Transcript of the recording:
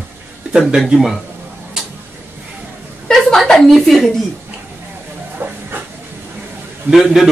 I tan dangima. Pesuma, n tan ni fixi di? Nde.